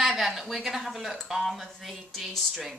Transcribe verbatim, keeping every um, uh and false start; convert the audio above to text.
Now then, we're going to have a look on the D string.